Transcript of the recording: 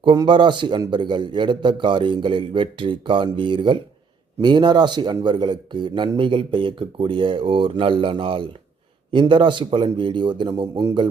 கும்பராசி அன்பர்கள் எடுத்த காரியங்களில் வெற்றி காண்பீர்கள். மீனராசி அன்பர்களுக்கு நன்மைகள் பெயக்கக்கூடிய ஓர் நல்ல நாள். இந்த ராசி பலன் வீடியோ தினமும் உங்கள்